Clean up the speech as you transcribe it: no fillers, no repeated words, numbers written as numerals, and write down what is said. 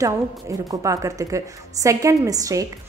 இருக்கும் பார்க்குறதுக்கு. Second mistake.